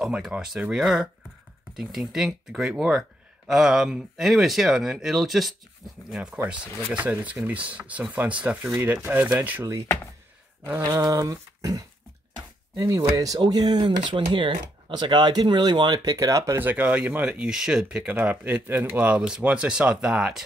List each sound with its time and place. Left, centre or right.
0.0 s speech: centre
6.4 s speech: centre
8.7 s speech: right
10.8 s speech: right
16.5 s speech: right; by 17.8 s centre
17.8 s speech: right
19.0 s speech: centre